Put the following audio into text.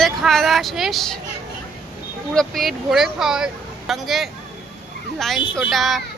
খাওয়া দাওয়া শেষ, পুরো পেট ভরে খাওয়া, সঙ্গে লাইম সোডা।